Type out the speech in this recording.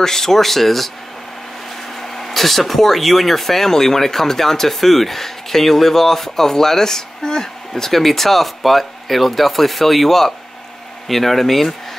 Sources to support you and your family when it comes down to food. Can you live off of lettuce? It's going to be tough, but it'll definitely fill you up. You know what I mean?